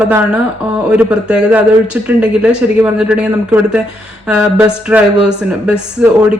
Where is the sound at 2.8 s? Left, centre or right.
Centre.